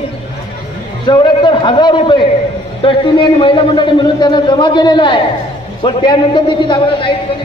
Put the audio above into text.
74,000 रुपये ट्रस्टीने आणि महिला मंडळाने मिळून त्यांना जमा केलेला आहे. पण त्यानंतर देखील आम्हाला लाईट.